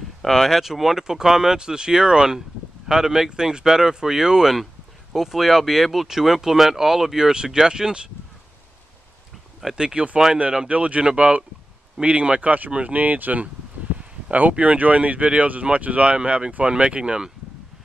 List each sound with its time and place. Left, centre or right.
0.2 s speech: centre; by 8.1 s right
9.8 s speech: right
10.7 s speech: right
14.6 s speech: right